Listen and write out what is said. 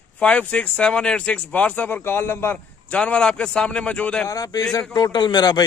56786 WhatsApp और call number. जानवर आपके सामने मौजूद है। 12 पीस है टोटल मेरा भाई।